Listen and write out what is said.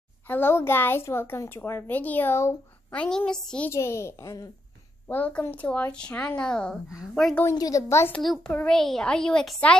Hello guys, welcome to our video. My name is CJ and welcome to our channel. We're going to the Bus Loop Parade. Are you excited?